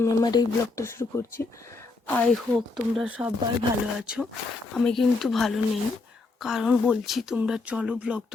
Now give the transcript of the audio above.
আমি আমার এই ব্লগটা শুরু করছি। I hope তোমরা সবাই ভালো আছো। আমি কিন্তু ভালো নেই, কারণ বলছি, তোমরা চলো ব্লগটা।